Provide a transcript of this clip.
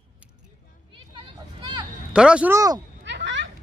करो शुरू।